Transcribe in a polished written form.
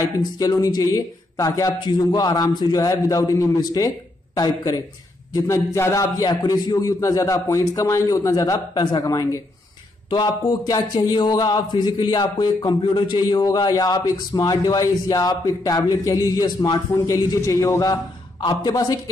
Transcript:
Typing skill होनी चाहिए ताकि आप चीज़ों को आराम से जो है without any mistake type करें। जितना ज़्यादा आपकी एक्यूरेसी होगी उतना ज़्यादा पॉइंट्स कमाएंगे, उतना ज़्यादा पैसा कमाएंगे। तो आपको क्या चाहिए होगा, आप फिजिकली आपको एक कंप्यूटर चाहिए होगा या आप एक स्मार्ट डिवाइस या आप एक टैबलेट कह लीजिए, स्मार्टफोन कह लीजिए चाहिए होगा। आपके पास एक